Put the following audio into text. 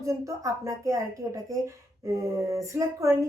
পর্যন্ত আপনাকে আর কি ওটাকে সিলেক্ট করে।